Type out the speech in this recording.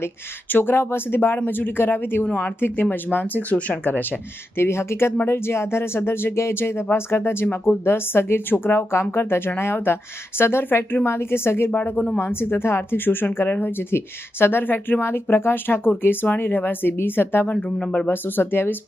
છોકરાઓ પાસેથી બાળ મજૂરી કરાવી તેઓનું આર્થિક તેમજ માનસિક શોષણ કરે છે તેવી હકીકત મળેલ, જે આધારે સદર જગ્યાએ જઈ તપાસ કરતા જેમાં કુલ 10 સગીર છોકરાઓ કામ કરતા જણાઈ આવતા સદર ફેક્ટરી માલિકે સગીર બાળકોનું માનસિક તથા આર્થિક શોષણ કરેલ હોય, જેથી સદર ફેક્ટરી માલિક પ્રકાશ ઠાકુર કેસવાણી, રહેવાસી B 57, room number 227.